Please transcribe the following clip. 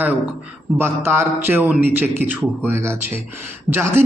বা তার চেয়েও নিচে কিছু হয়ে গেছে, যাদের।